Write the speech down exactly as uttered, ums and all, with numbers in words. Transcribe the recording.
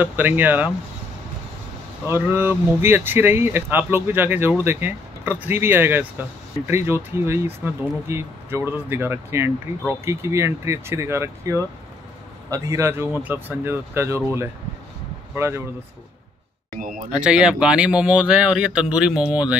अब करेंगे आराम। और मूवी अच्छी रही, आप लोग भी जाके ज़रूर देखें। चैप्टर थ्री भी आएगा इसका। एंट्री जो थी वही इसमें दोनों की ज़बरदस्त दिखा रखी है एंट्री। रॉकी की भी एंट्री अच्छी दिखा रखी है और अधीरा जो मतलब संजय दत्त का जो रोल है बड़ा ज़बरदस्त रोल है। अच्छा, ये अफगानी मोमोज हैं और ये तंदूरी मोमोज हैं।